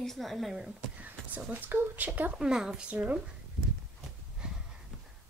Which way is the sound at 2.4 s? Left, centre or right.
Centre.